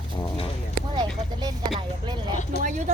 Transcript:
อ๋อ เมื่อไหร่เขาจะเล่นกันอะอยากเล่นแล้ว หนูอายุ